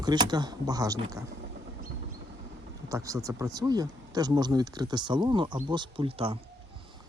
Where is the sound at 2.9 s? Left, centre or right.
Centre.